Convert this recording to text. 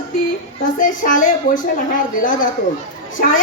तसेच शालेय पोषण आहार दिला जातो. शाळे.